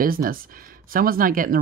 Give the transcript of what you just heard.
Business. Someone's not getting the